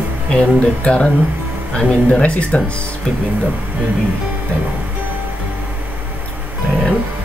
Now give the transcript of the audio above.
And the current, I mean the resistance between them will be 10 ohm. 10.